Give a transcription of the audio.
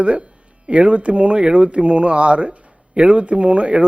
73 73 6 73.